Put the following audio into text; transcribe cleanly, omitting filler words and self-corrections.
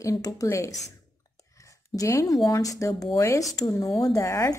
Into place. Jane wants the boys to know that.